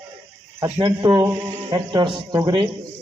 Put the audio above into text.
18 hectares ತೊಗರಿ.